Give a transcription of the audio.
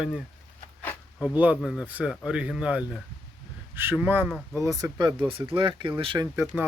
Обладнане все оригінальне Shimano. Велосипед досить легкий, лише 15.